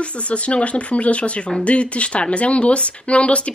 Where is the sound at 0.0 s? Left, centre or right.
Left.